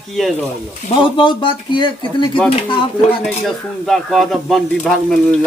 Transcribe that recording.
किए रहल। बहुत बहुत बात किए, कितने कितने साहब कोई नहीं के सुनता, कह वन विभाग में।